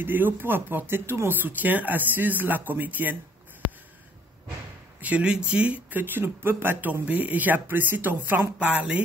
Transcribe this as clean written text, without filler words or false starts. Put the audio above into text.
Vidéo pour apporter tout mon soutien à Suze la comédienne. Je lui dis que tu ne peux pas tomber et j'apprécie ton franc-parler.